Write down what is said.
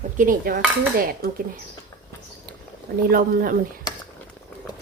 เมื่อกี้นี่จะว่าคือแดดเมื่อกี้นี่ วันนี้ลมแล้วมันนี่